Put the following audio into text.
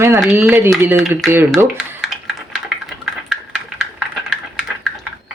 നല്ല രീതിയിൽ ഇത് കിട്ടുകയുള്ളൂ.